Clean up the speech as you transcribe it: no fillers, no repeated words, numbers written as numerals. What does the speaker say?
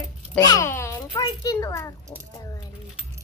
10. 10. 14 ako naman.